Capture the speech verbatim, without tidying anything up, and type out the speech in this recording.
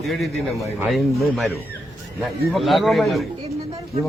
હા, એને મેં માર્યો. ના, એ વખતે ન માર્યો. એ.